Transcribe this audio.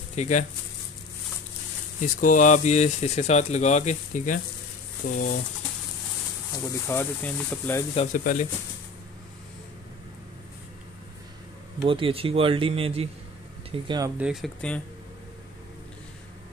ठीक है। इसको आप ये इसके साथ लगा के, ठीक है, तो आपको दिखा देते हैं जी सप्लाई भी। सबसे पहले बहुत ही अच्छी क्वालिटी में है जी, ठीक है, आप देख सकते हैं।